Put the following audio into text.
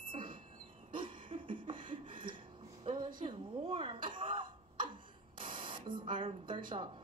Oh, that shit's warm. This is our third shot.